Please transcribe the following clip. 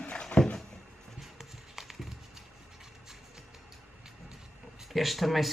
Este também.